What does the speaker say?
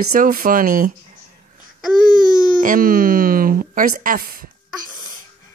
So funny. M. Where's F? F.